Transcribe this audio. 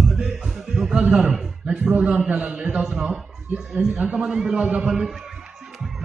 నూకరాజు గారు, నెక్స్ట్ ప్రోగ్రామ్కి వెళ్ళాలి, లేట్ అవుతున్నాం. ఎంతమందిని పిలవాలి చెప్పండి.